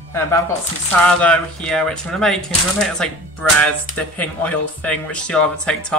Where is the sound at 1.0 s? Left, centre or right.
Centre.